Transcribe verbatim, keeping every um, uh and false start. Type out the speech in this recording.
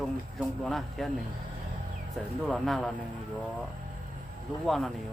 Rong rong đó nè thế này sợ đâu là nào là này có lúc qua là này.